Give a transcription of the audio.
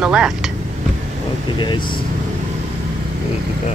The left. Oke guys, ini kita.